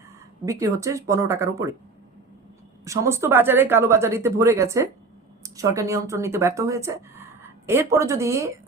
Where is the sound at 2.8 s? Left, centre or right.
Centre.